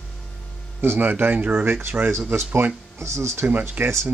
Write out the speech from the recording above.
There's no danger of x-rays at this point. This is too much gas in